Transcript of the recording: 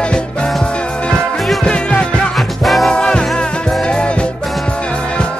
Do you believe that God is standing by?